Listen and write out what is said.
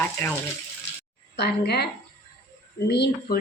காட்டுறேன் உங்களுக்கு. பாருங்கள், மீன்.